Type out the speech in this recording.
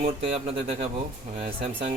মুহূর্তে আপনাদের দেখাবো স্যামসাং।